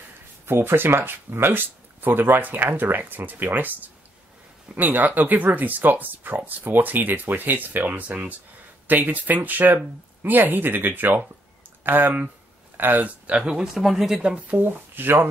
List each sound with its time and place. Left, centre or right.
0.5 s speech: right
4.7 s speech: right
13.4 s speech: centre
14.5 s speech: right